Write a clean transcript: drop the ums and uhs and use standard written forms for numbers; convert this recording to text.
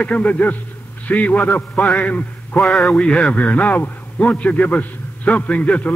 Like 'em to just see what a fine choir we have here. Now, won't you give us something just a